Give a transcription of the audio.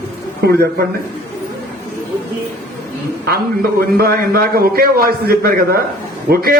ఇప్పుడు చెప్పండి. ఇందాక ఒకే వాయిస్ చెప్పారు కదా, ఒకే.